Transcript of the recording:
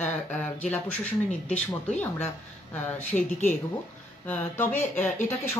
জেলা প্রশাসনের নির্দেশ মতোই আমরা সেই দিকে এগোবো। তবে এটাকে।